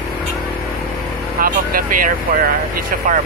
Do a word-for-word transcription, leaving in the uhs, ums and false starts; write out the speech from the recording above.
Half of the fare for each of our